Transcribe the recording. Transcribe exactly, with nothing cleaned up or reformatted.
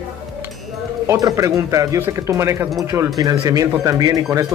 Otra pregunta, yo sé que tú manejas mucho el financiamiento también y con esto.